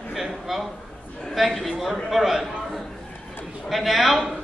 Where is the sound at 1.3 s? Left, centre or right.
Centre.